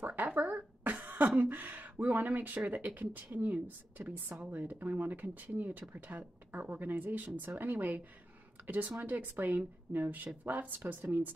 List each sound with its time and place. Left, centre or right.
0.0 s throat clearing: right
2.7 s speech: right
10.8 s speech: right